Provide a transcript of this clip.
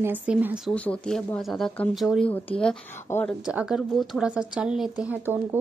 सी महसूस होती है, बहुत ज़्यादा कमज़ोरी होती है और अगर वो थोड़ा सा चल लेते हैं तो उनको।